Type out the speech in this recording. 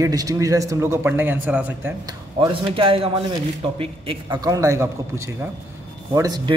ये distinguish rights तुम लोग को पढ़ने का आंसर आ सकता है। और इसमें क्या आएगा मालूम है, टॉपिक एक अकाउंट आएगा, आपको पूछेगा what is.